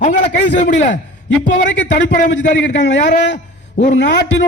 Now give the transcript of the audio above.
அவங்களால கைது செய்ய முடியல. இப்ப வரைக்கும் தனிப்படை அமைச்சு தேடி இருக்காங்களா? யாரு? ஒரு நாட்டினுடைய.